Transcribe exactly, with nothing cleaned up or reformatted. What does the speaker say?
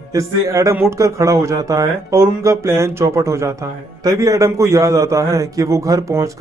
इससे एडम उठकर खड़ा हो जाता है और उनका प्लान चौपट हो जाता है। तभी एडम को याद आता है कि वो घर पहुंच।